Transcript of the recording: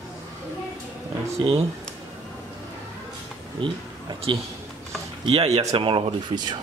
Aquí. Y aquí. Y ahí hacemos los orificios.